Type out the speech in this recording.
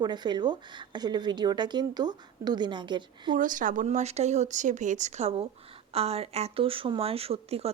করে ফেলবো। আসলে ভিডিওটা কিন্তু দুদিন আগের। পুরো শ্রাবণ মাসটাই হচ্ছে ভেজ খাবো। আর এত সময় সত্যি কথা।